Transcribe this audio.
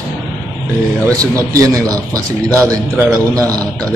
A veces no tienen la facilidad de entrar a una academia.